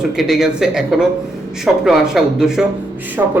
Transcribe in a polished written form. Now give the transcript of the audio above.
কেটে গেছে, এখনো স্বপ্ন, আশা, উদ্দেশ্য সফল।